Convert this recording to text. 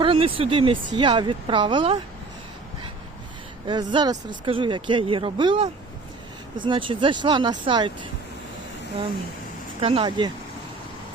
Про несудимість я відправила. Зараз розкажу, як я її робила. Значить, зайшла на сайт в Канаді.